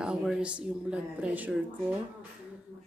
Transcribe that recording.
Hours yung blood pressure ko.